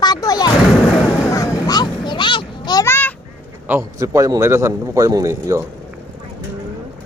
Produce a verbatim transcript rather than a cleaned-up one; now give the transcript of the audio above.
ปลาตัวใหญ่ เห็นไหมเห็นไหมเห็นไหม เอ้าสิปล่อยหม่องไหนเด้อซั่นบ่ปล่อยหม่องนี้โย